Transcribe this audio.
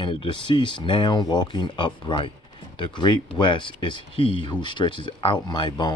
And the deceased now walking upright. The great West is he who stretches out my bones.